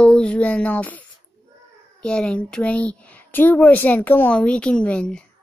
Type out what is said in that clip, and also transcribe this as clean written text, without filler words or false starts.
Close enough. Getting 22%. Come on, we can win.